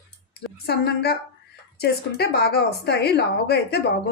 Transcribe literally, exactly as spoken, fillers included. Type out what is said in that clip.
సన్నంగా చేసుకుంటే బాగా వస్తాయి, లావుగా అయితే బాగో.